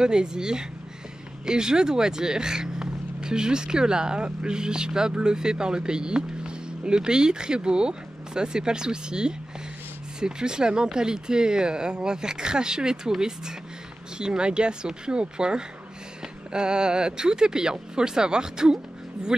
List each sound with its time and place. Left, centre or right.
0.0 s speech: centre